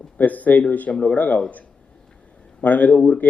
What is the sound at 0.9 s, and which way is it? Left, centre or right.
Speech, left.